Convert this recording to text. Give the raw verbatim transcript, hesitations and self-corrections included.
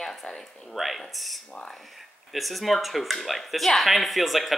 Outside, I think. Right. That's why. This is more tofu-like. This Yeah. kind of feels like